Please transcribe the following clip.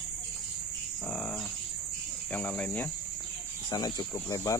Yang lain-lainnya. Di sana cukup lebar.